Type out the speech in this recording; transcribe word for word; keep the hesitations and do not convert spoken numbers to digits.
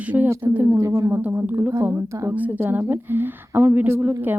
অবশ্যই আপনাদের মূল্যবান মতামতগুলো কমেন্ট বক্সে জানাবেন। আমার ভিডিওগুলো কেমন।